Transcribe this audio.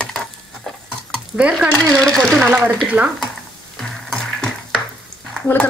வேர்க்கடலையும் இதோடு போட்டு நல்லா வறுத்துக்கலாம். உங்களுக்கு